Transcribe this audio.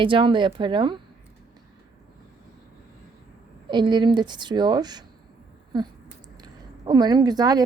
Heyecan da yaparım. Ellerim de titriyor. Umarım güzel.